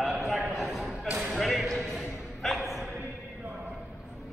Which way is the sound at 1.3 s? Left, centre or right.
Centre.